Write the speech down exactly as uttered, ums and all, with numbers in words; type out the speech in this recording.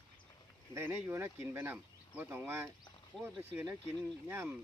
ได้แนวอยู่แนวกินไปนำบ่ต้องว่าโอ้ยไปซื้อแนวกินยาม